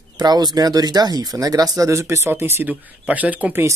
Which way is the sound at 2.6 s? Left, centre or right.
Centre.